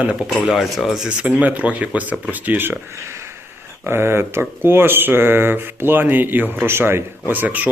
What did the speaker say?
Не поправляються, а зі свиньми трохи якось це простіше. Також в плані і грошей. Ось якщо